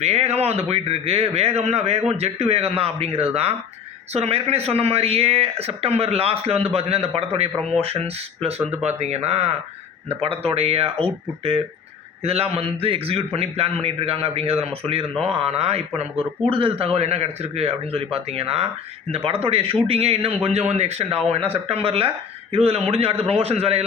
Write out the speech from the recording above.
வேகமாக வந்து போயிட்டுருக்கு. வேகம்னா வேகம், ஜெட்டு வேகம் தான் அப்படிங்கிறது தான். ஸோ நம்ம ஏற்கனவே சொன்ன மாதிரியே செப்டம்பர் லாஸ்ட்டில் வந்து பார்த்திங்கன்னா இந்த படத்தோடைய ப்ரொமோஷன்ஸ் ப்ளஸ் வந்து பார்த்திங்கன்னா இந்த படத்தோடைய அவுட்புட்டு இதெல்லாம் வந்து எக்ஸிக்யூட் பண்ணி பிளான் பண்ணிகிட்டு இருக்காங்க அப்படிங்கிறத நம்ம சொல்லியிருந்தோம். ஆனால் இப்போ நமக்கு ஒரு கூடுதல் தகவல் என்ன கிடச்சிருக்கு அப்படின்னு சொல்லி பார்த்தீங்கன்னா, இந்த படத்தோடைய ஷூட்டிங்கே இன்னும் கொஞ்சம் வந்து எக்ஸ்டெண்ட் ஆகும். ஏன்னா செப்டம்பரில் 20 முடிஞ்சு அடுத்த ப்ரொமோஷன்ஸ் வேலைகள்.